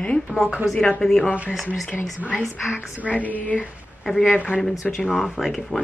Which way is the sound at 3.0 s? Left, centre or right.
Left.